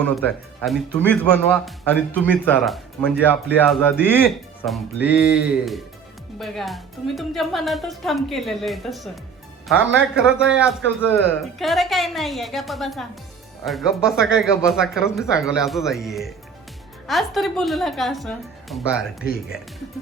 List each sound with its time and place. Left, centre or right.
0.6 s a woman's voice: centre
10.4 s a woman's voice: centre
19.2 s speech: left